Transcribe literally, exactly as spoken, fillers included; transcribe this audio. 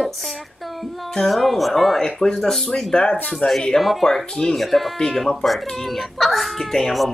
Então, ó, é coisa da sua idade isso daí. É uma porquinha, Peppa Pig é uma porquinha que tem a mamãe.